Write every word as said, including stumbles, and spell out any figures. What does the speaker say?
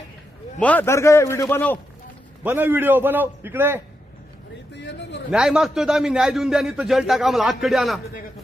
मग दर्गा व्हिडिओ बनव, बनव, व्हिडिओ बनव. इकडे न्याय मागतोय आम्ही, न्याय देऊन द्या, नाही तर जेल टाका आम्हाला, हातकडी आणा.